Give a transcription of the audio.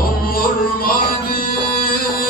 Doğurmadı.